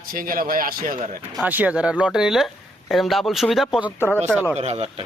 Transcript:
সিঙ্গেলে ভাই 80,000 রাখবে। 80,000। আর লটে নিলে এরকম ডাবল সুবিধা, 75,000 টাকা লট। 75,000 টাকা।